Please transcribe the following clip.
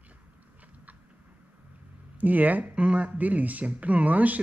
E é uma delícia. Para um lanche